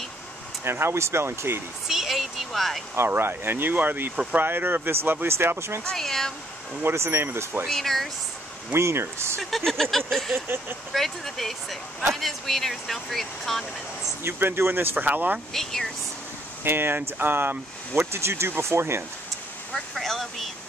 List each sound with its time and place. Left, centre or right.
0.7 s speech: right
1.9 s a sound: centre
3.0 s speech: right
5.9 s a sound: centre
6.8 s speech: right
7.6 s speech: centre
8.7 s speech: right
9.7 s speech: centre
14.2 s speech: right
15.5 s speech: centre
16.6 s speech: right
19.7 s speech: centre